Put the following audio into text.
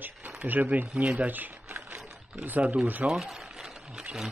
Żeby nie dać za dużo.